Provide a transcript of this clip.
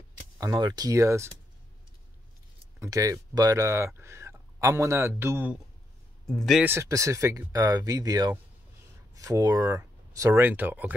Another Kias. Okay, but I'm gonna do this specific video for Sorento. Okay.